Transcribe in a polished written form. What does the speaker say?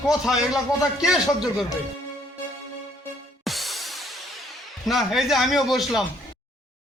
কথা, এগুলা কথা কে সহ্য করবে? না, এই যে আমিও বসলাম।